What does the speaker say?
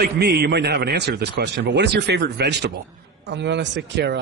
Like me, you might not have an answer to this question, but what is your favorite vegetable? I'm going to say carrot.